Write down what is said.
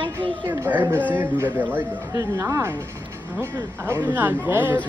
I taste your burger? I haven't been seeing dude at that light though. He's not. I hope he's not dead.